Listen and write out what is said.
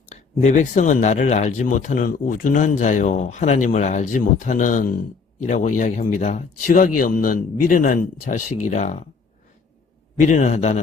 내 백성은 나를 알지 못하는 우준한 자요, 하나님을 알지 못하는 이라고 이야기합니다. 지각이 없는 미련한 자식이라. 미련하다는.